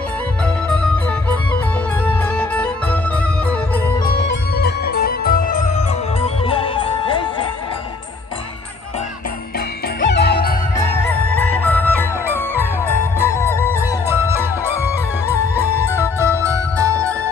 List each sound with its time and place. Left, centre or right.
2.0 s music: centre
4.1 s music: left; by 7.4 s centre
9.9 s music: left
10.9 s music: centre
14.0 s music: centre